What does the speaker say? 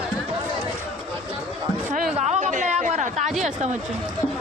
हे गावाक आपल्या या बरा ताजी असता मच्छी.